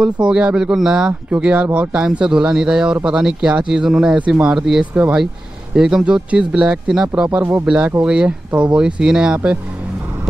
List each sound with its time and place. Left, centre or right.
0.0 s speech: centre
7.3 s speech: right
7.6 s speech: centre